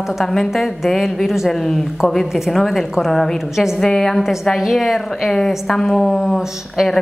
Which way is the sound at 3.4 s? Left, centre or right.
Centre.